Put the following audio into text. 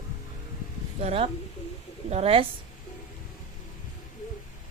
Sarap. The rest.